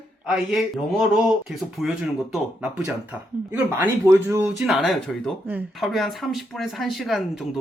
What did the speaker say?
아이의 영어로 계속 보여주는 것도 나쁘지 않다. 이걸 많이 보여주진 않아요, 저희도. 하루에 한 30분에서 1시간 정도.